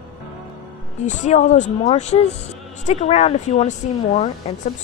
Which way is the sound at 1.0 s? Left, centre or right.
Left.